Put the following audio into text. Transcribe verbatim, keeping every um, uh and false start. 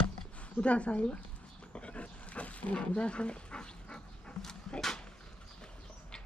くださいは。ください。はい。